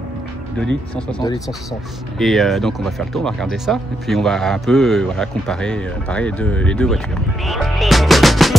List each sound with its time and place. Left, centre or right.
2.1 s a man's voice: centre
7.4 s music: centre